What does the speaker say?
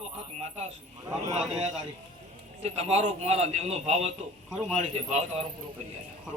વખત માતા છું. તે તમારો મારા દેવનો ભાવ હતો. ખરું મારી. તે ભાવ તમારો પૂરો કરી આલ્યો.